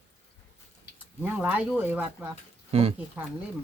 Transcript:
ยังหลายอยู่ไอ้วัดว่า ขี้คร้านเล็ม